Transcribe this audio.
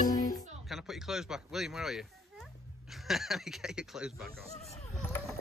Can I put your clothes back? William, where are you? Let me get your clothes back on.